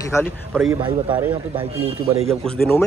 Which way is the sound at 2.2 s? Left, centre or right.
Centre.